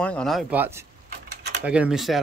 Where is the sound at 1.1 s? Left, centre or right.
Right.